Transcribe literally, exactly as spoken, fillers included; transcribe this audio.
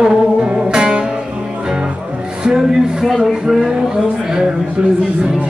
Fill you full of rhythm and blues.